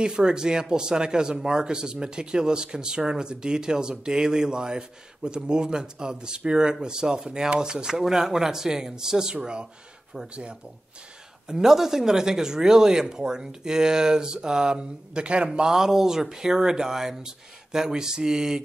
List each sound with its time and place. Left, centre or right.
0.0 s speech: centre
11.4 s speech: centre